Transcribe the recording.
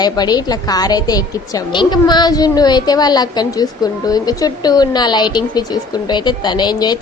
భయపడి ఇట్లా కార్ అయితే ఎక్కించాము. ఇంకా మా జున్ను అయితే వాళ్ళ అక్కని చూసుకుంటూ ఇంకా చుట్టూ ఉన్న లైటింగ్స్ ని చూసుకుంటూ అయితే తన ఎంజాయ్.